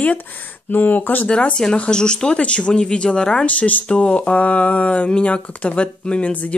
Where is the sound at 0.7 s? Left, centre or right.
Left.